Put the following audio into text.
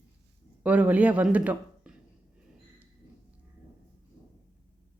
ஒரு வழியாக வந்துட்டோம்.